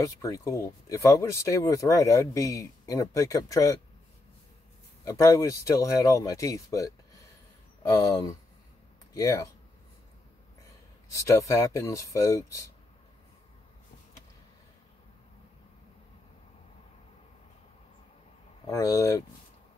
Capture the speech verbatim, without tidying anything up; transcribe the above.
Was pretty cool. If I would have stayed with Wright, I'd be in a pickup truck. I probably would have still had all my teeth, but, um, yeah. Stuff happens, folks. I don't know, that.